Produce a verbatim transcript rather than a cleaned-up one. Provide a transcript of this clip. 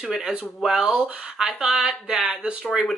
To it as well. I thought that the story would